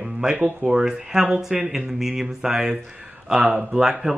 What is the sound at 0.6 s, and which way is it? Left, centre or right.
Speech, centre.